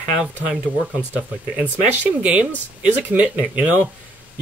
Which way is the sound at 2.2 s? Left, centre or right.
Right.